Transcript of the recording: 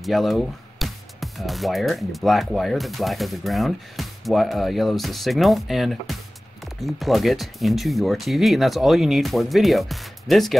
Yellow wire and your black wire, the black is the ground, yellow is the signal, and you plug it into your TV, and that's all you need for the video. This guy.